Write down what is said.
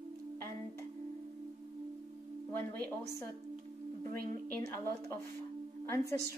And when we also bring in a lot of ancestral